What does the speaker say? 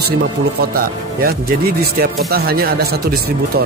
kota ya. Jadi di setiap kota hanya ada satu distributor.